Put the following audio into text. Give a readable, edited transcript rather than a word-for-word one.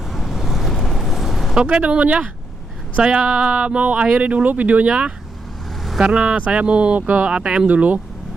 Oke teman-teman ya, saya mau akhiri dulu videonya karena saya mau ke ATM dulu.